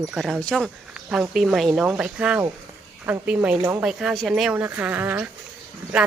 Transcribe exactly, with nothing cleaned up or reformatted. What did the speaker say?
อยู่กับเราช่องพังปีใหม่น้องใบข้าว พังปีใหม่น้องใบข้าว Channel นะคะ ปลา